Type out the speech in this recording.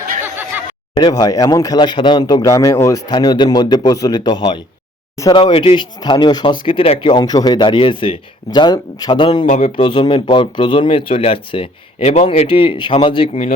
রে ভাই, এমন খেলা সাধারণত গ্রামে ও স্থানীয়দের মধ্যে প্রচলিত হয়। এছাড়াও এটি স্থানীয় সংস্কৃতির একটি অংশ হয়ে দাঁড়িয়েছে, যা সাধারণভাবে প্রজন্মের পর প্রজন্মে চলে আসছে এবং এটি সামাজিক মিলন।